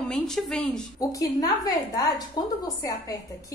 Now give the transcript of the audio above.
Realmente vende. O que, na verdade, quando você aperta aqui,